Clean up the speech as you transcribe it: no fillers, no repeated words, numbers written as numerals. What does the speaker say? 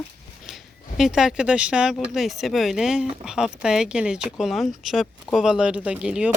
Evet arkadaşlar, burada ise böyle haftaya gelecek olan çöp kovaları da geliyor.